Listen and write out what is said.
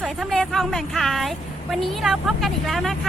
สวยทำเลทองแบ่งขาย วันนี้เราพบกันอีกแล้วนะคะ